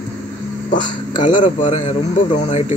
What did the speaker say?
கலரை பாருங்கள், ரொம்ப ப்ரௌன் ஆகிட்டு.